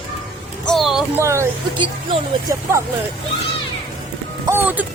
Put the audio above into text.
โอ้ไม่เมื่อกี้หล่นลงมาเจ็บมากเลย โอ้ทุก